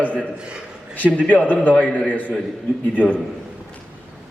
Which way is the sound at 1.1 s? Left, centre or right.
Left.